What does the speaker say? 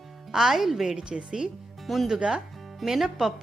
Oil వేడి చేసి ముందుగా మినప్పప్పు.